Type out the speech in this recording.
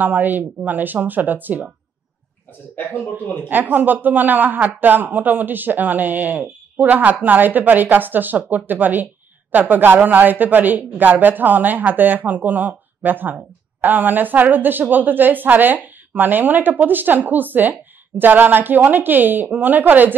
আমার এই মানে সমস্যাটা ছিল। এখন বর্তমানে আমার হাতটা মোটামুটি মানে পুরো হাত নাড়াইতে পারি, কাজটা সব করতে পারি, তারপর গাড়ও নাড়াইতে পারি, গাড় ব্যথাও নাই, হাতে এখন কোনো ব্যথা নেই। মানে স্যারের উদ্দেশ্যে বলতে চাই, স্যারে মানে এমন একটা প্রতিষ্ঠান খুলছে যারা নাকি অনেকেই মনে করে যে।